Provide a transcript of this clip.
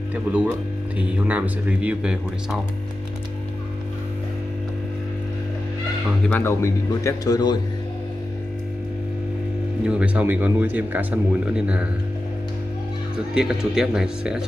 Tép blue đó. Thì hôm nay mình sẽ review về hồ này sau. Thì ban đầu mình định nuôi tép chơi thôi, nhưng mà về sau mình có nuôi thêm cá săn mồi nữa nên là rất tiếc các chú tép này sẽ.